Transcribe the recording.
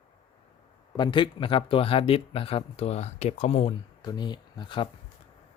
บันทึกนะครับตัวฮาร์ดดิสก์นะครับ ตัวเก็บข้อมูลตัวนี้นะครับ